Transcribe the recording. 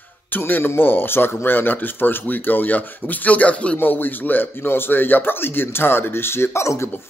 Tune in tomorrow so I can round out this first week on y'all. And we still got 3 more weeks left. You know what I'm saying? Y'all probably getting tired of this shit. I don't give a